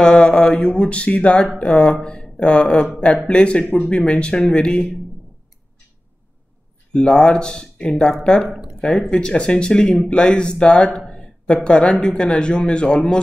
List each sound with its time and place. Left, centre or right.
0.0 s speech: centre
6.9 s speech: centre